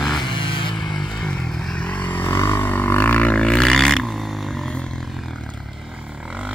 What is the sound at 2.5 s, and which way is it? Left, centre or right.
Music, left.